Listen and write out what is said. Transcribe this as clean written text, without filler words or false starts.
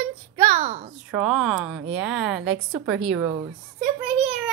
Strong. Strong. Yeah, like superheroes. Superhero.